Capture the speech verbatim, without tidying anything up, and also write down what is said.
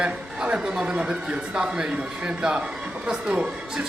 Ale to nowe nabytki odstawmy, idą święta. Po prostu życzę.